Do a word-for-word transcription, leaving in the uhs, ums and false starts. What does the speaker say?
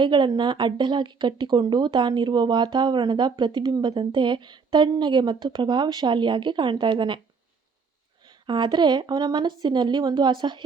ಕೈಗಳನ್ನು ಅಡ್ಡಲಾಗಿ ಕಟ್ಟಿಕೊಂಡು ತಾನಿರುವ ವಾತಾವರಣದ ಪ್ರತಿಬಿಂಬದಂತೆ ತಣ್ಣಗೆ ಮತ್ತು ಪ್ರಭಾವಶಾಲಿಯಾಗಿ ಕಾಣ್ತಾ ಇದ್ದಾನೆ. ಆದರೆ ಅವನ ಮನಸ್ಸಿನಲ್ಲಿ ಒಂದು ಅಸಹ್ಯ.